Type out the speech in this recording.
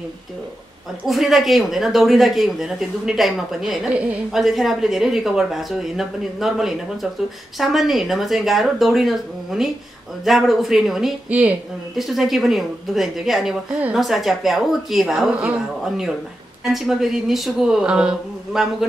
त्यो अनि उफ्रिँदा केही हुँदैन, दौडिँदा केही हुँदैन, त्यो दुख्ने टाइममा पनि होइन। अहिले थेरापीले धेरै रिकभर भएको छु, हिँड्न पनि नर्मल हिँड्न पनि सक्छु। सामान्य हिँड्नमा चाहिँ गाह्रो, दौडिन हुने, जहाँबाट उफ्रिने हुने त्यस्तो चाहिँ के पनि दुख्दैन थियो क्या। अनि अब नसा च्याप्या हो के भयो के भयो अन्यलमा। मान्छेमा फेरि निसुको मामुको।